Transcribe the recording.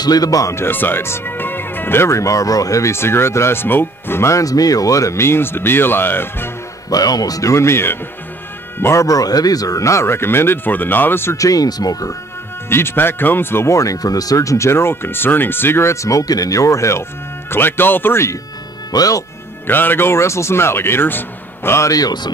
The bomb test sites. And every Marlboro Heavy cigarette that I smoke reminds me of what it means to be alive by almost doing me in. Marlboro Heavies are not recommended for the novice or chain smoker. Each pack comes with a warning from the Surgeon General concerning cigarette smoking and your health. Collect all three. Well, gotta go wrestle some alligators. Adios.